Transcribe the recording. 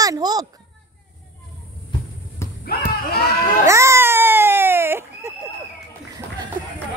Hook. Yay!